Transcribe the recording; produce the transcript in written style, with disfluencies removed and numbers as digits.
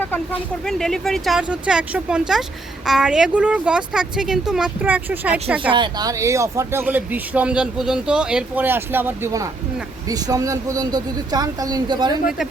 Confirm করবেন। Delivery charge হচ্ছে 150, আর এগুলোর গজ থাকছে কিন্তু মাত্র 160 টাকা। 160। আর এই অফারটা হলে 20 রমজান পর্যন্ত, এরপরে আসলে আবার দিব না। না। 20 রমজান পর্যন্ত যদি চান তাহলে নিতে পারেন। নিতে।